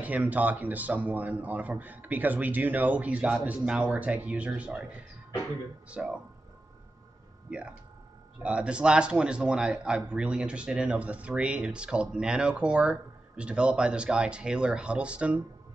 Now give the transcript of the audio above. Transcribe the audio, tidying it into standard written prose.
Him talking to someone on a forum, because we do know he's got this malware tech user. Sorry. So, yeah. This last one is the one I'm really interested in of the three. It's called Nanocore. It was developed by this guy, Taylor Huddleston.